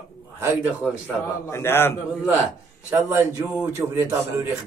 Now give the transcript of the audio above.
هكذا خويا مصطفى. نعم. والله ان شاء الله نجو تشوف les tableaux اللي.